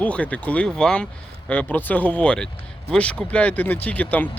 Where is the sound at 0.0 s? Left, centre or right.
Left.